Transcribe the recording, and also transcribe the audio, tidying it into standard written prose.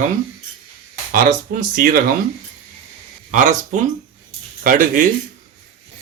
அரை ஸ்பூன் சீரகம், அரை ஸ்பூன் கடுகு.